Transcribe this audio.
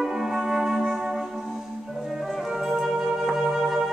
(no speech)